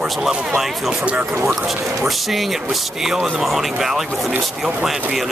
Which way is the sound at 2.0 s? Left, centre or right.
Centre.